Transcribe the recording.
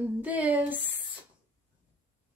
This.